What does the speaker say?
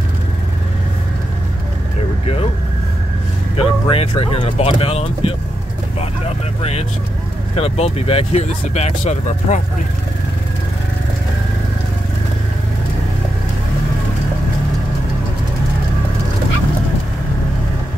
There we go. Got a branch right here I'm gonna bottom out on. Yep, bottomed out that branch. It's kind of bumpy back here. This is the back side of our property.